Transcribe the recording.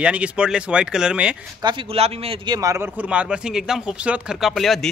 यानी कि spotless white colour में, काफ़ी गुलाबी में है, मार्बल खुर मार्बल सिंह, एकदम खूबसूरत खरका पलेवा।